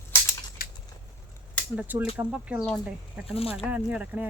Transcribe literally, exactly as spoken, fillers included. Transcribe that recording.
ഉണ്ട്, ചുള്ളിക്കമ്പൊക്കെ ഉള്ളതുകൊണ്ടേ പെട്ടെന്ന് മഴ നനഞ്ഞ് കിടക്കണേ.